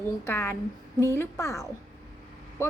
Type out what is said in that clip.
วงการนี้หรือเปล่า ว่า